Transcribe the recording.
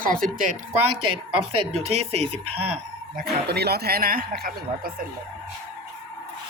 ขอบ 17 กว้าง 7 ออฟเซ็ตอยู่ที่ 45 นะครับ ตัวนี้ล้อแท้นะครับ 100%เลย